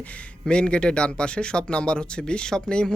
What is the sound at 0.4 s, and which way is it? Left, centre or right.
Speech, left.